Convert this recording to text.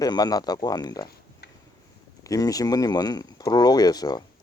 만났다고 합니다. 김 신부님은 프롤로그에서.